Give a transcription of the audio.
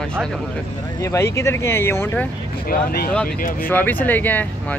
ये भाई किधर के हैं? ये ऊँट है स्वाबी से लेके आए।